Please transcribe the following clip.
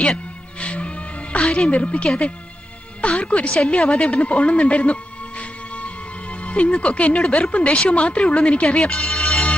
ആരെയും വെറുപ്പിക്കാതെ ആർക്കും ഒരു ശല്യമാവാതെ ഇവിടുന്ന് പോണമെന്നുണ്ടായിരുന്നു. നിങ്ങൾക്കൊക്കെ എന്നോട് വെറുപ്പും ദേഷ്യവും മാത്രമേ ഉള്ളൂ എന്ന് എനിക്കറിയാം.